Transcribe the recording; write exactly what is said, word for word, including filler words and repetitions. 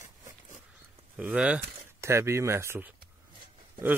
Və təbii məhsul. Öz